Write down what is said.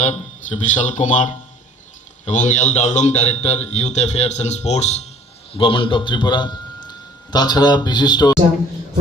Shri Bishal Kumar এবং L Darlong, Director, Youth Affairs and Sports, Government of Tripura. তাছাড়া বিশিষ্ট।